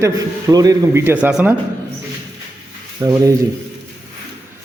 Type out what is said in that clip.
ফ্লোরে এরকম বিট আছে, আছে না? তারপরে এই যে।